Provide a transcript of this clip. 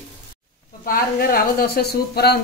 இப்போ பாருங்கள், ரவை தோசை சூப்பராக.